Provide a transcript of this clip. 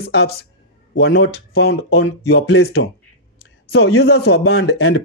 Apps were not found on your Play Store. So users were banned and